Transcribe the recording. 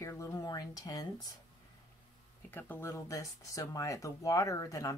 Here a little more intense. Pick up a little of this so the water that I'm